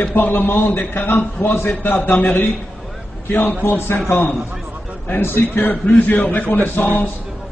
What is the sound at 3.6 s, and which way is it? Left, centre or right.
Speech, left.